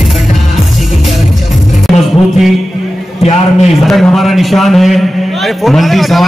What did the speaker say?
मजबूती, प्यार में इज्जत हमारा निशान है। मंडी।